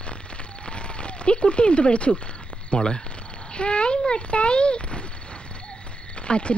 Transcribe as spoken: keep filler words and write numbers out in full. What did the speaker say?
ഈ കുട്ടി എന്തു പഴിച്ചു? മോളെ. ഹായ് മുട്ടായി. അച്ഛൻ.